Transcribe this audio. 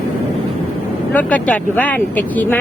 รถก็จอดอยู่บ้านแต่ขี่ม้า